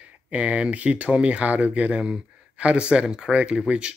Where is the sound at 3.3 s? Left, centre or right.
Right.